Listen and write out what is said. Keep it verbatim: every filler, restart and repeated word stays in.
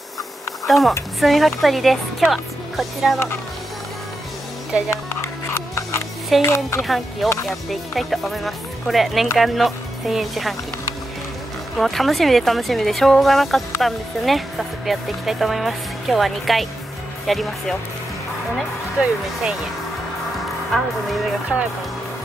どうも、スミファクトリーです。今日はこちらのじゃじゃん、せんえん自販機をやっていきたいと思います。これ年間のせんえん自販機、もう楽しみで楽しみでしょうがなかったんですよね。早速やっていきたいと思います。今日はにかいやりますよ。これね、一夢せんえん、あんこの夢が叶うかもしれない。